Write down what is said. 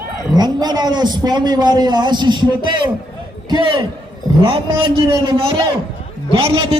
రంగనాథ స్వామి వారి ఆశీస్సులతో కె రామాంజనేయులు గారు గార్ల.